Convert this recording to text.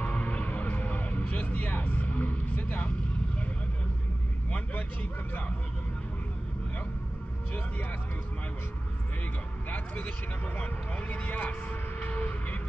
Just the ass. Sit down. One butt cheek comes out. Nope. Just the ass moves my way. There you go. That's position number one. Only the ass. Give me